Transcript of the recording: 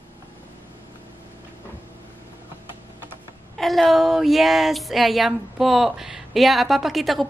Hello! Yes! Ayan po. Ayan, papakita ko.